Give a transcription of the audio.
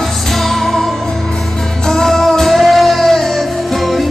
Away.